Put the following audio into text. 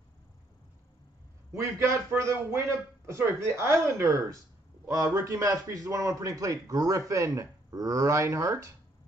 We've got for the Islanders, rookie masterpieces 101 printing plate, Griffin Reinhart.